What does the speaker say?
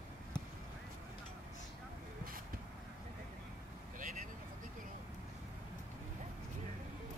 ¿Queréis, nene, una fotito o no?